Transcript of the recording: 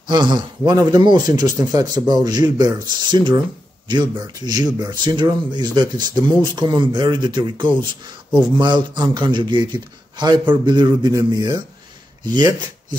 One of the most interesting facts about Gilbert's syndrome, Gilbert syndrome, is that it's the most common hereditary cause of mild unconjugated hyperbilirubinemia, yet